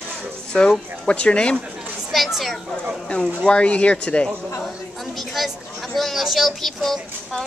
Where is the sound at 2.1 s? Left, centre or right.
Centre.